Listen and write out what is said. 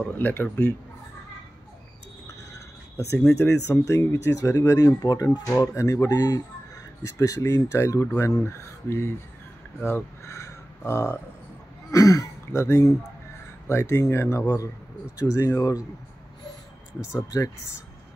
Letter B. The signature is something which is very, very important for anybody, especially in childhood when we are learning writing and our choosing our subjects.